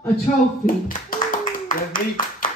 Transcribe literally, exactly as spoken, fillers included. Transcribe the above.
A trophy. That's me.